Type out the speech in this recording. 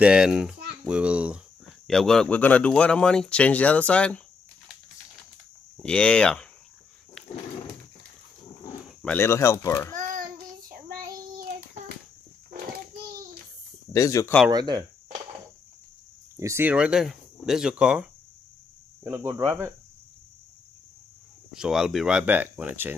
Then we will, yeah, we're gonna do what, Amani? Change the other side? Yeah. My little helper. Mom, this right here. There's your car right there. You see it right there? There's your car. You gonna go drive it? So I'll be right back when I change.